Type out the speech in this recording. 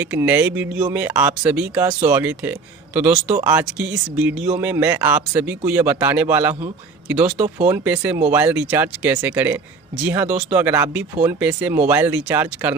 एक नए वीडियो में आप सभी का स्वागत है। तो दोस्तों आज की इस वीडियो में मैं आप सभी को यह बताने वाला हूं कि दोस्तों फ़ोन पे से मोबाइल रिचार्ज कैसे करें। जी हां दोस्तों, अगर आप भी फ़ोन पे से मोबाइल रिचार्ज करना